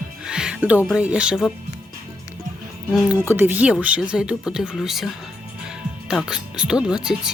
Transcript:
Добре, я ще куди в Єву ще зайду, подивлюся. Так, 127.